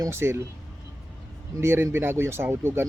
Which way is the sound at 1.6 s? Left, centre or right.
Right.